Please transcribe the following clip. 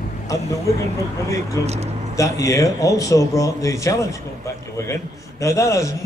And the Wigan Rugby League Club that year also brought the Challenge Cup back to Wigan. Now that has